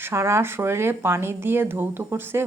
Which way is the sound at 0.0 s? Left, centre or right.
Right.